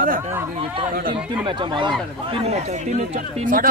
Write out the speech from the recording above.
तिन्न मैचां बाद, तिन्न मैचां, तिन्न।